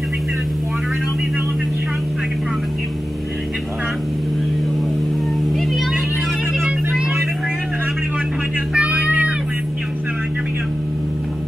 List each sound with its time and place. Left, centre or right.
8.7 s music: right